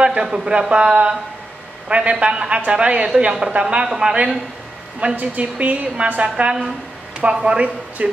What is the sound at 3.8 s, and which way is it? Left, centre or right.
Speech, centre.